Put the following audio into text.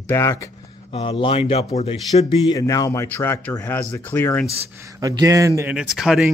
Back lined up where they should be, and now my tractor has the clearance again, and it's cutting.